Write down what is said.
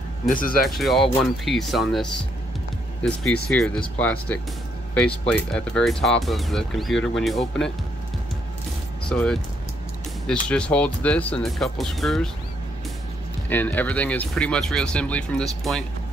And this is actually all one piece on this piece here, this plastic base plate at the very top of the computer when you open it. So this just holds this and a couple screws, and everything is pretty much reassembly from this point.